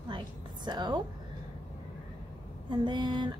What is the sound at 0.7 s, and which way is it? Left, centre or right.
Speech, centre.